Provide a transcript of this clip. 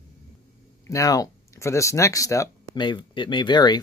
Now, for this next step, it may vary.